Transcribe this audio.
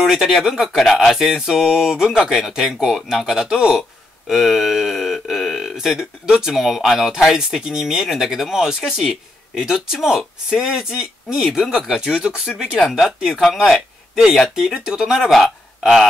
ロレタリア文学から戦争文学への転向なんかだと、それどっちも対立的に見えるんだけども、しかし、どっちも政治に文学が従属するべきなんだっていう考えでやっているってことならば、